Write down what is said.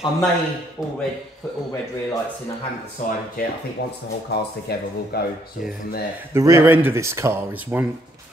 I may put all red rear lights in. I haven't decided yet. I think once the whole car's together, we'll go sort of from there. The rear end of this car is one.